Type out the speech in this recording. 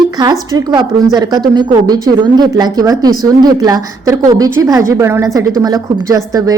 खास ट्रिक वापरून जर का तुम्ही कोबी चिरून घेतला किंवा किसून घेतला तर कोबीची भाजी बनवण्यासाठी तुम्हाला खूप जास्त वेळ